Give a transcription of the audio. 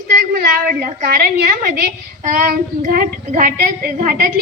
पुस्तक मला आवडलं, कारण यामध्ये घाटातली.